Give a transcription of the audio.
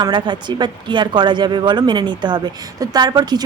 আমরা খাচ্ছি, বাট কী আর করা যাবে বলো, মেনে নিতে হবে। তো তারপর খিচুড়ি।